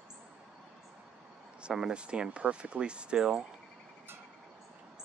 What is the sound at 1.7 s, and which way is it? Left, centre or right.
Speech, centre.